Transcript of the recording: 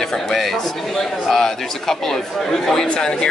Different ways. There's a couple of points on here.